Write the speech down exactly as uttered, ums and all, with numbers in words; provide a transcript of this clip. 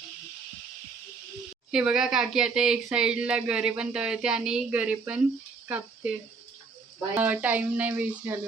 हे बघा, काकी आता एक साईडला गरे पण तळते आणि गरे पण कापते. टाइम नाही वेस्ट झाला.